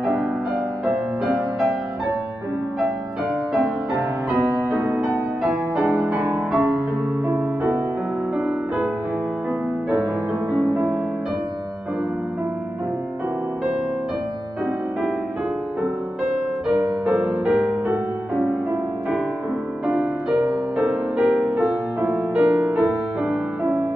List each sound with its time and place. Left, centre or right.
0.0 s music: centre
4.6 s music: right
5.8 s music: centre
7.2 s music: right
8.4 s music: centre
10.7 s music: right
16.6 s music: centre
19.9 s music: centre